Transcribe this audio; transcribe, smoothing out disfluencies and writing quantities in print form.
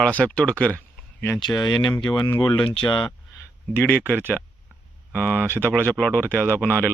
बाळासाहेब तोडकर यांच्या NMK 1 गोल्डनच्या 1.5 एकरच्या सीताफळाच्या प्लॉटवरती आज आपण आलेलो.